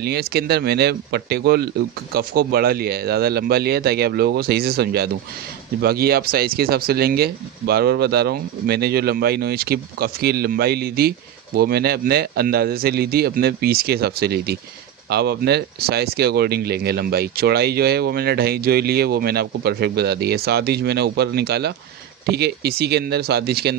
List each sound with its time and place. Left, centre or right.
0.0 s speech: right